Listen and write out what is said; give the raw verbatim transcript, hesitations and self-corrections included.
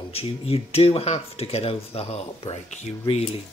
You, you do have to get over the heartbreak. You really